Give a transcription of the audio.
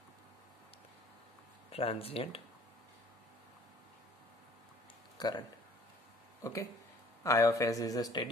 Transient current. Okay, I of S is a steady.